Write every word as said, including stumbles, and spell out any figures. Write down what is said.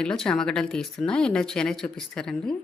చామగడ్డలు తీస్తున్నా, ఎన్ని వచ్చాయనే చూపిస్తారండి.